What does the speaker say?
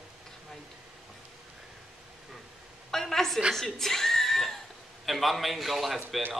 kind of organizations. Yeah. And one main goal has been.